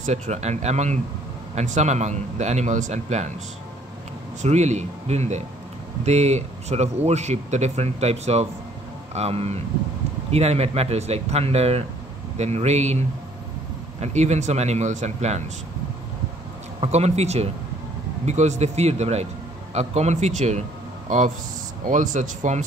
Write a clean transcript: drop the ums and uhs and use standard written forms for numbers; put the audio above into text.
Etc., and some among the animals and plants. So really, didn't they? They sort of worship the different types of inanimate matters like thunder, then rain, and even some animals and plants. A common feature, because they feared them, right? A common feature of all such forms.